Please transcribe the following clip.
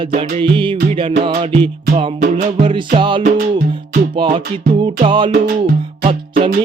జడై విడనాడి బాంబుల వర్షాలు, తుపాకి తూటాలు, పచ్చని.